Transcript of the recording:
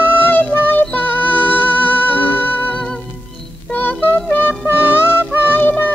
ยลอยป่า โปรดคุ้มรักษาภายใน